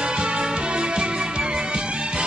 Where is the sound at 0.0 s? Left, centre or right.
Centre.